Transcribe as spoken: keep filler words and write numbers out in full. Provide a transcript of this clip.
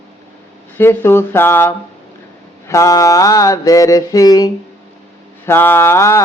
শিশু সা, সা জের সি, সা।